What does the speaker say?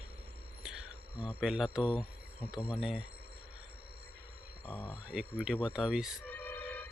પહેલાં તો હું તમને એક વિડીયો બતાવીશ.